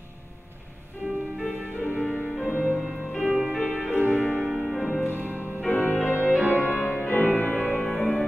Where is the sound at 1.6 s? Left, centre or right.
Left.